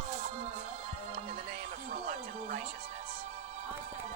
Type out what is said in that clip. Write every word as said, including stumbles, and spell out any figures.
In the name of reluctant righteousness.